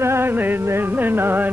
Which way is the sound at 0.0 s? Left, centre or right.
Right.